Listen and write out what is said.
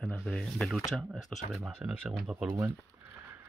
Escenas de lucha, esto se ve más en el segundo volumen.